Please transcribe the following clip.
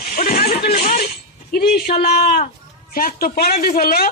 ওটা গাছের তলে পড়। ইরি শালা, স্যার তো পড়া দিছিল।